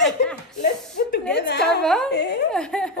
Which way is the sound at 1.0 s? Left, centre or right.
Left.